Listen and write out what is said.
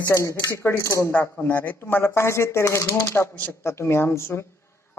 ह्याची कढी करून दाखवणार आहे. तुम्हाला पाहिजे तर हे धुवून टाकू शकता तुम्ही आमसूल.